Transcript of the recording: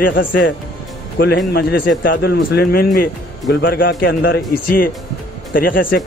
तरीक़े से कुल हिंद मजलिस इत्तेहादुल मुस्लिमीन भी गुलबर्गा के अंदर इसी तरीक़े से।